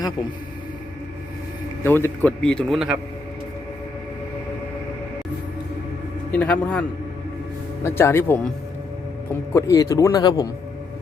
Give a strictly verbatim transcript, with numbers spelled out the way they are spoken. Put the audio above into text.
ครับผม เดี๋ยวผมจะกด B ตรงนู้นนะครับ นี่นะครับทุกท่าน หลังจากที่ผม ผมกด A ตรงนู้นนะครับผม